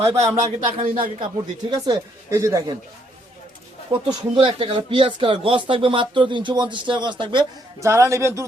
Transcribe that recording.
ভাই ভাই, আমরা আগে টাকা নিই না, আগে কাপড় দিই, ঠিক আছে? এই যে দেখেন কত সুন্দর একটা কালার, পিঁয়াজ কালার, গজ থাকবে মাত্র 350 টাকা গজ থাকবে। যারা নেবেন দ্রুত।